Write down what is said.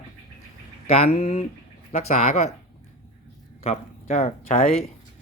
การ รักษาก็ ครับจะใช้